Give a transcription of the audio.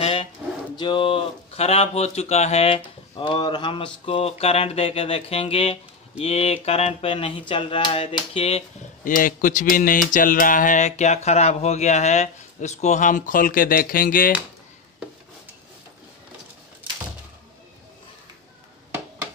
है जो ख़राब हो चुका है और हम उसको करंट दे के देखेंगे। ये करंट पे नहीं चल रहा है, देखिए ये कुछ भी नहीं चल रहा है, क्या ख़राब हो गया है इसको हम खोल के देखेंगे।